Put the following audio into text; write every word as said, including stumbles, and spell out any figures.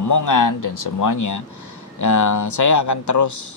Omongan dan semuanya. Uh, saya akan terus.